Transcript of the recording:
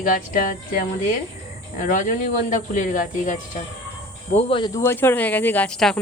গাছটা হচ্ছে আমাদের রজনীগন্ধা ফুলের গাছ। এই গাছটা বহু বছর, 2 বছর হয়ে গেছে গাছটা।